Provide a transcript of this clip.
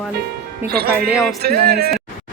మీకు ఒక ఐడియా వస్తుంది అనేసి.